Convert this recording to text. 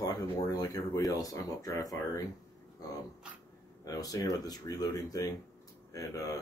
O'clock in the morning, like everybody else, I'm up dryfiring. And I was thinking about this reloading thing, and